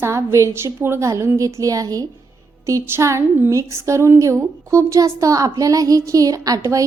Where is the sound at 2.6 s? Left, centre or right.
Right.